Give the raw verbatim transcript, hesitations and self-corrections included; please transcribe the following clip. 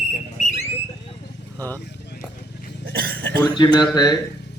हा. पुढची मॅच आहे.